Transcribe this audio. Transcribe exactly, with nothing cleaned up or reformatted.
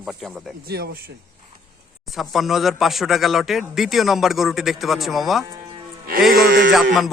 নাম্বারটি আমরা দেখ। জি অবশ্যই। ছাপ্পান্ন হাজার পাঁচশো টাকা লটের দ্বিতীয় নম্বর গরুটি দেখতে পাচ্ছি মামা। এই গরুটি জাতমান।